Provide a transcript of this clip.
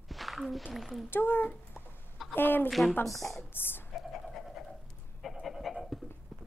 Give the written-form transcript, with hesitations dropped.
And then we can open the door, and we can have bunk beds.